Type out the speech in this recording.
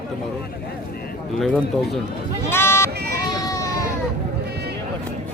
చెప్తున్నారు. 11,000.